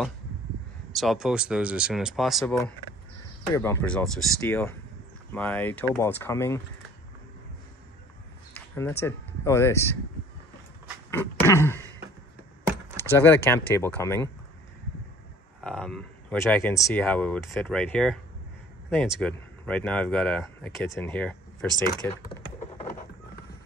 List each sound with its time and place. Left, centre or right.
0.9 s speech: centre
8.7 s speech: centre
11.1 s a sound: centre
12.9 s speech: centre
15.6 s speech: centre